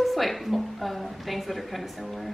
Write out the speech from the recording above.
Just like things that are kind of similar.